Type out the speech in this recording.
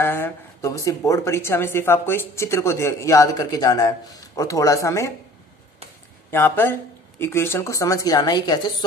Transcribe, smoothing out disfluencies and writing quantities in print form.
है। तो सिर्फ बोर्ड परीक्षा में सिर्फ आपको इस चित्र को याद करके जाना है और थोड़ा सा हमें यहाँ पर इक्वेशन को समझ के जाना है ये कैसे।